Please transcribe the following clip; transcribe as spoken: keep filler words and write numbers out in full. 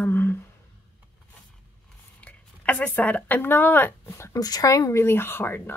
Um, as I said, I'm not, I'm trying really hard not.